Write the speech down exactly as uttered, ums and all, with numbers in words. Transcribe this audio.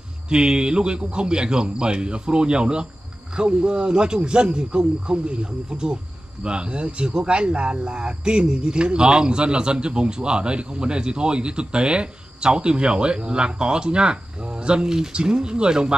Thì lúc ấy cũng không bị ảnh hưởng bởi FULRO nhiều nữa. Không, nói chung dân thì không không bị ảnh hưởng FULRO. Vâng. Đấy, chỉ có cái là là tin thì như thế thôi. Không, dân là dân cái vùng chú ở đây thì không vấn đề gì thôi. Cái thực tế cháu tìm hiểu ấy à. là có chú nhá. À. Dân chính những người đồng bào.